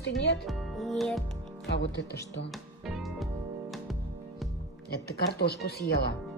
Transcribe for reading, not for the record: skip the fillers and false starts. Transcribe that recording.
Ты нет? Нет. А вот это что? Это ты картошку съела.